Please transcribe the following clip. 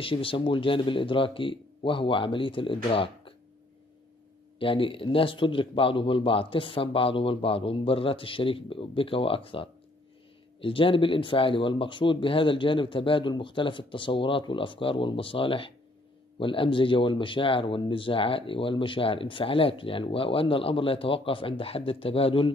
شيء بيسموه الجانب الإدراكي، وهو عملية الإدراك، يعني الناس تدرك بعضهم البعض، تفهم بعضهم البعض، ومبررات الشريك بك وأكثر. الجانب الانفعالي، والمقصود بهذا الجانب تبادل مختلف التصورات والأفكار والمصالح والأمزجة والمشاعر والنزاعات والمشاعر، انفعالات يعني، وأن الأمر لا يتوقف عند حد التبادل.